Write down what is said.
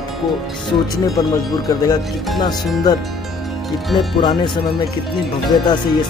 आपको सोचने पर मजबूर कर देगा कितना सुंदर, इतने पुराने समय में कितनी भव्यता से ये।